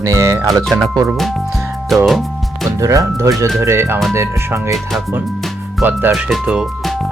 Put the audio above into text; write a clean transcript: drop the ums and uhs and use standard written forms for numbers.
নিয়ে আলোচনা করব। তো বন্ধুরা, ধৈর্য ধরে আমাদের সঙ্গেই থাকুন। পদ্মা সেতু।